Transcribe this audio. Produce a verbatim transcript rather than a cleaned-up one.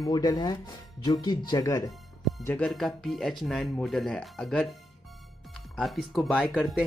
Model है जो कि जगर जगर का P H nine model है। अगर आप इसको बाय करते।